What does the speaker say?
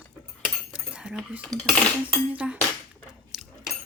잘하고 있습니다. 괜찮습니다.